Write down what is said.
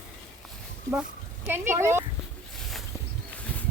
Can we go?